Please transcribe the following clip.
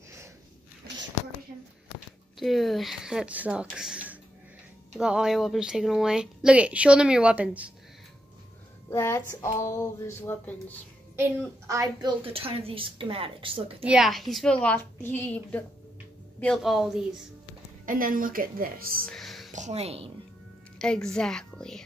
I just reported him. Dude, that sucks. You got all your weapons taken away. Look at, show them your weapons. That's all of his weapons. And I built a ton of these schematics. Look at them. Yeah, he's built a lot. He built all these. And then look at this plane. Exactly.